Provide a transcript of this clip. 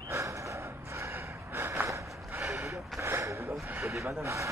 Il y a des bananes.